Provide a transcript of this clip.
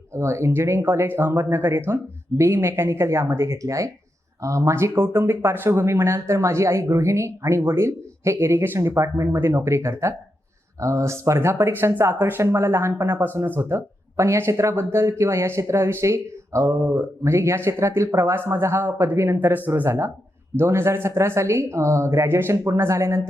Engineering college Ahmednagar येथून BE mechanical यामध्ये घेतले आहे. माझी कौटुंबिक पार्श्वभूमी म्हणाल तर माझी आई गृहिणी आणि वडील हे इरिगेशन डिपार्टमेंटमध्ये नोकरी करतात. स्पर्धा परीक्षांचं आकर्षण मला लहानपणापासूनच होतं, पण या क्षेत्राबद्दल किंवा या क्षेत्राविषयी म्हणजे या क्षेत्रातील प्रवास माझा हा पदवीनंतरच सुरू झाला. 2017 साली ग्रॅज्युएशन पूर्ण झाल्यानंतर.